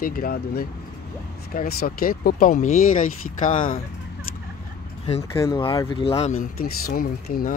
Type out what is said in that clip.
Integrado, né? Esse cara só quer pôr palmeira e ficar arrancando árvore lá, mano. Não tem sombra, não tem nada.